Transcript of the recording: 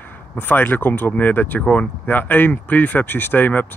Maar feitelijk komt erop neer dat je gewoon, ja, één prefab systeem hebt.